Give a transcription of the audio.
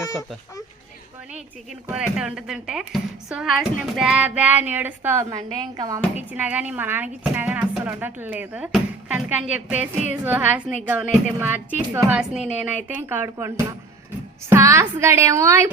తీసుకొస్తా. పెట్టుకొని చికెన్ కూర అయితే వండుతుంటే సుహాస్ని బ్యా బ్యా అని ఏడుస్తూ ఉందండి. ఇంకా మా అమ్మకి ఇచ్చినా కానీ మా నాన్నకి ఇచ్చినా కానీ అస్సలు ఉండట్లేదు. అందుకని చెప్పేసి సుహాస్ని గౌన్ అయితే మార్చి సుహాస్ని నేనైతే ఇంకా ఆడుకుంటున్నాం. సాస్ గడేమో.